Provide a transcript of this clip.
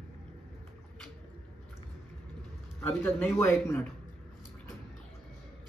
अभी तक नहीं हुआ 1 मिनट।